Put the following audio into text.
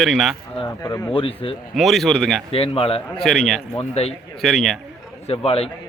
சரிங்கண்ணா. அப்புறம் Morris. Morris வருதுங்க. தேன்வாழை. சரிங்க. மொந்தை. சரிங்க. செவ்வாழை.